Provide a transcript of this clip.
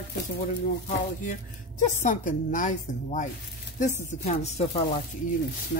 Breakfast or whatever you want to call it here. Just something nice and light. This is the kind of stuff I like to eat and snack.